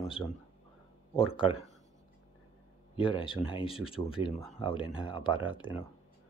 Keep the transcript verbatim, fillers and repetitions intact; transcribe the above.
Någon som orkar göra en sån här instruktionsfilm av den här apparaten. Och.